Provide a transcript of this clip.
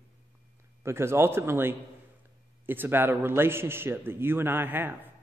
Because ultimately, it's about a relationship that you and I have.